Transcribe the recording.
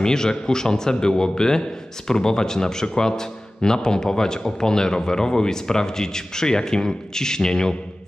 Że kuszące byłoby spróbować na przykład napompować oponę rowerową i sprawdzić, przy jakim ciśnieniu